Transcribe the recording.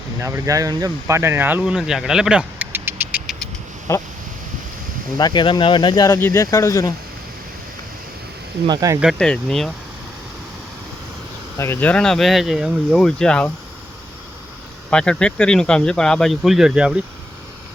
ને આપણે ગાયોને જેમ પાડાને હાલવું નથી આગળ. હાલે પડા, હાલો. અને બાકી તમને હવે નજારો જે દેખાડું છું ને એમાં કાંઈ ઘટે જ નહીં હો. બાકી ઝરણા બેસે છે એમ એવું છે. હાવ પાછળ ફેક્ટરીનું કામ છે, પણ આ બાજુ ફૂલઝર છે આપણી.